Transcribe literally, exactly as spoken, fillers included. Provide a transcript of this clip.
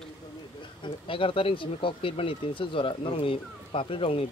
এগারো তারিখ simi kok pirmani tinso jora norokni public rokni.